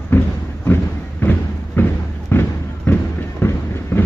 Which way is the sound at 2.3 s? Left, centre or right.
Left.